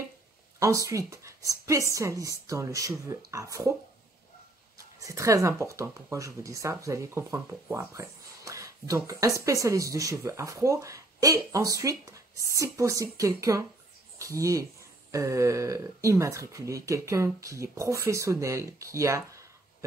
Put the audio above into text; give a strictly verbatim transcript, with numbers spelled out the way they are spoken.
Ensuite, spécialiste dans le cheveu afro. C'est très important. Pourquoi je vous dis ça? Vous allez comprendre pourquoi après. Donc, un spécialiste de cheveux afro. Et ensuite, si possible, quelqu'un qui est euh, immatriculé, quelqu'un qui est professionnel, qui a